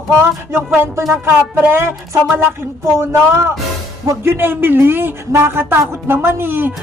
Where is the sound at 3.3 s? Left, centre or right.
Right.